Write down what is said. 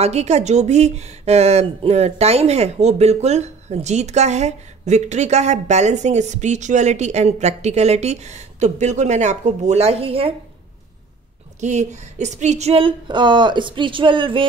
आगे का जो भी टाइम है वो बिल्कुल जीत का है, विक्ट्री का है, balancing spirituality and practicality. तो बिल्कुल मैंने आपको बोला ही है कि स्पिरिचुअल वे।